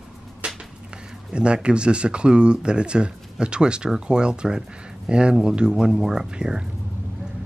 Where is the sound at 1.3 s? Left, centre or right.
Centre.